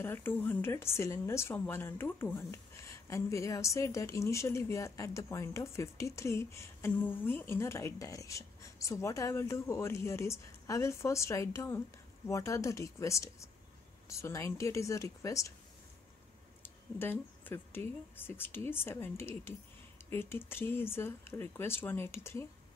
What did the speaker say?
There are 200 cylinders from 1 to 200, and we have said that initially we are at the point of 53 and moving in a right direction. So what I will do over here is I will first write down what are the requests. So 98 is a request, then 50, 60, 70, 80. 83 is a request, 183.